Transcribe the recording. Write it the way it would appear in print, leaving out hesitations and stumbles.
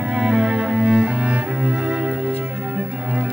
(no speech)